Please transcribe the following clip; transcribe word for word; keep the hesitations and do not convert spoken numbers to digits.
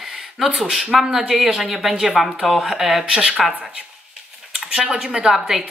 No cóż, mam nadzieję, że nie będzie Wam to e, przeszkadzać. Przechodzimy do update'u.